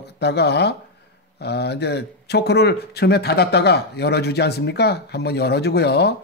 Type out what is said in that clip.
다가 이제 초크를 처음에 닫았다가 열어주지 않습니까? 한번 열어주고요.